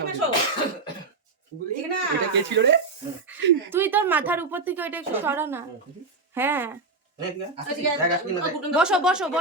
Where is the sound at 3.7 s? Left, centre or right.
Centre.